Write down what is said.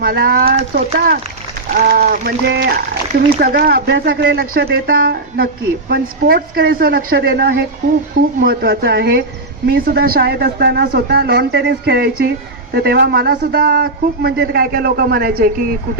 मला स्वतः म्हणजे तुम्ही सगळं अभ्यासाकडे लक्ष देता नक्की, पण स्पोर्ट्सकडे सुद्धा लक्ष देणं हे खूप खूप महत्त्वाचं आहे. मी सुद्धा शाळेत असताना स्वतः लॉन टेनिस खेळायची, तर तेव्हा मला सुद्धा खूप म्हणजे काय काय लोक म्हणायचे की कुठे.